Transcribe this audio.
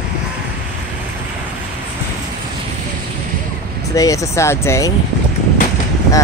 Today is a sad day.